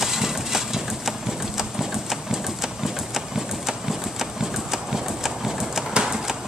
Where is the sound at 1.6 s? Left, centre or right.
Centre.